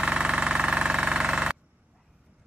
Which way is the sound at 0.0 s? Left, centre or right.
Right.